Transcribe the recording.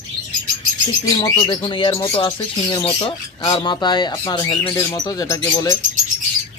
টিকলির মতো দেখুন, এর মতো আছে, শিঙের মতো, আর মাথায় আপনার হেলমেটের মতো যেটাকে বলে।